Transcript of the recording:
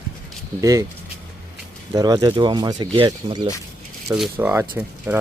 બે દરવાજા જોવા મળશે, ગેટ મતલબ. તો દોસ્તો, આ છે.